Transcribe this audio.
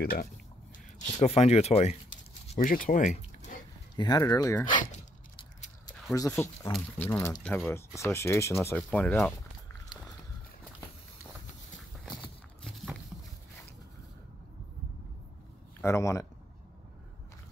Do that. Let's go find you a toy. Where's your toy? You had it earlier. Where's the foot? Oh, we don't have an association unless I point it out. I don't want it.